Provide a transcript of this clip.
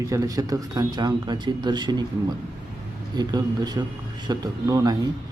विचारले शतक स्थानच्या अंकाची दर्शनी किंमत, एकक, दशक, शतक दोन आहे.